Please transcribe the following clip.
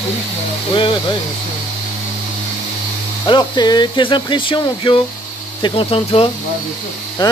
Ouais, bah oui, bien sûr. Alors, tes impressions, mon Pio? T'es content de toi? Ouais, bien sûr.